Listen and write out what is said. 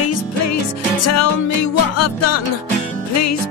Please, please tell me what I've done. Please.